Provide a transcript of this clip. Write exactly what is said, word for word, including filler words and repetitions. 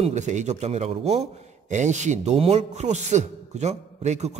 그래서 A 접점이라고 그러고 NC normal cross, 그죠? Break.